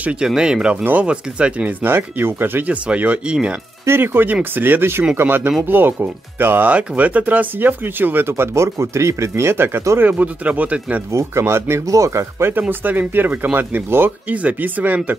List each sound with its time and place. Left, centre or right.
0.3 s speech: centre
1.8 s speech: right
2.7 s speech: centre
3.8 s speech: right
11.1 s speech: right